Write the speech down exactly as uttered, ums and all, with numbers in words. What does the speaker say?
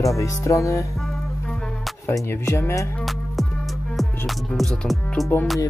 Prawej strony. Fajnie w ziemię, żeby był za tą tubą mniej.